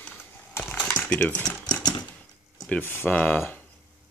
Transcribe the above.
Bit of.